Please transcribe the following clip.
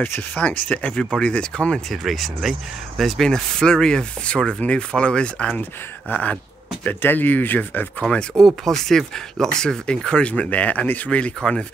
So thanks to everybody that's commented recently. There's been a flurry of sort of new followers and a deluge of comments, all positive, lots of encouragement there, and it's really kind of